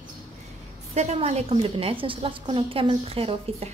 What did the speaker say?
السلام عليكم البنات، ان شاء الله تكونوا كامل بخير وفي صحة.